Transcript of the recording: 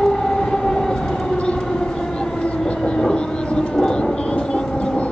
(no speech)